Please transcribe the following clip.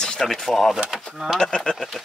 Ich damit vorhabe. Na?